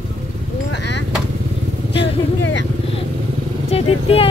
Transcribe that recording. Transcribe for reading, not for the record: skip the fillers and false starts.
Ua à. Chơi tiệt tiệt. Chơi tiệt tiệt.